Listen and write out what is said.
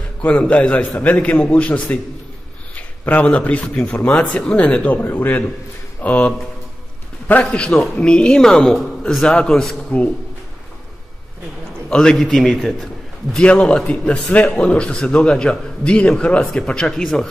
Koja nam daje zaista velike mogućnosti, pravo na pristup informacijama, ne, dobro je, u redu. Praktično mi imamo zakonsku legitimitet djelovati na sve ono što se događa diljem Hrvatske, pa čak izvan.